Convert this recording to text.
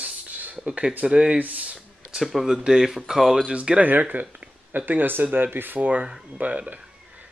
Okay, today's tip of the day for college is get a haircut. I think I said that before, but